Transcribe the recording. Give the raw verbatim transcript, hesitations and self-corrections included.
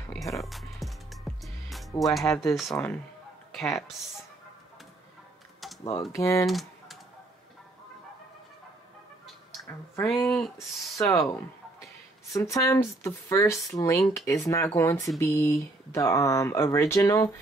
Wait, hold up. Ooh, I have this on caps. Log in. All right, so sometimes the first link is not going to be the um, original.